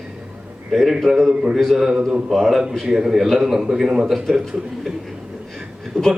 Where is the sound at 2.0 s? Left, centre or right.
Right.